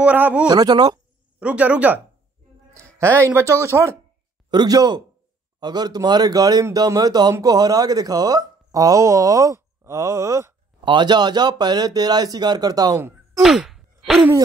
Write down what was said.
वो रहा भूत। चलो चलो। रुक जा रुक जा, है इन बच्चों को छोड़। रुक जाओ, अगर तुम्हारे गाड़ी में दम है तो हमको हरा के दिखाओ। आओ आओ आओ, आजा आजा, पहले तेरा ही शिकार करता हूँ। अरे।